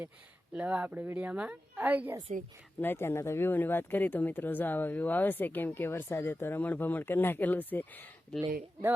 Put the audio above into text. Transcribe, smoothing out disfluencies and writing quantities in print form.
એટલે હવે આપણે વિડીયામાં આવી ગયા છીએ. અને અત્યારના તો વ્યૂની વાત કરી તો મિત્રો, જો આવા વ્યૂ આવે છે, કેમ કે વરસાદે તો રમણ ભમણ કરી નાખેલું છે, એટલે દવા.